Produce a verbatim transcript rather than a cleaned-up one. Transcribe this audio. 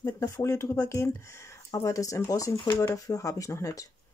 Mit einer Folie drüber gehen. Aber das Embossing-Pulver dafür habe ich noch nicht.